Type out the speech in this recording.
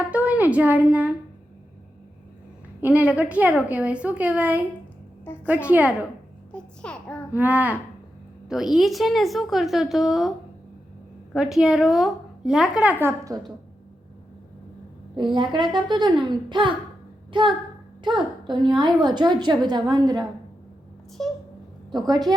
કાપતો હોય ને ઝાડના, એને એટલે કઠિયારો કહેવાય. શું કહેવાય? કઠિયારો. હા, તો એ છે ને શું કરતો હતો? કઠિયારો લાકડા કાપતો હતો. તો એ લાકડા કાપતો હતો ને આમ ઠક ઠક ઠક, તો ત્યાં આવ્યા ઝાઝા બધા વાંદરા. તો કઠિયારો.